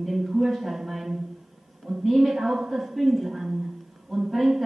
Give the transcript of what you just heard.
In dem Kurstall mein, und nehmet auch das Bündel an und bringt.